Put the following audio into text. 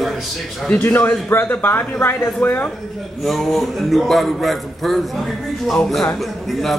Did you know his brother Bobby Wright as well? No, I knew Bobby Wright from Pershing. Okay. But not.